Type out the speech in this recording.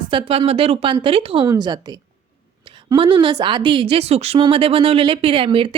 तत्वांमध्ये रूपांतरित होऊन जाते. म्हणूनच आधी जे सूक्ष्ममध्ये बनवलेले पिरॅमिड ते.